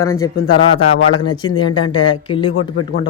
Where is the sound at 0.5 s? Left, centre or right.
Left.